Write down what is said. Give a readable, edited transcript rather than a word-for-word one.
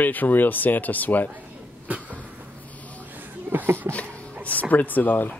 Made from real Santa sweat. Spritz it on.